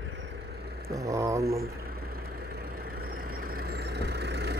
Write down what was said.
المنظر.